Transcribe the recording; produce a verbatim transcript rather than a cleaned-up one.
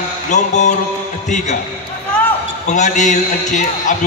Nombor tiga. Pengadil Encik Abdul.